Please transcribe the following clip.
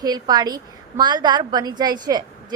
ખેલ પાડી માલદાર બની જાય છે.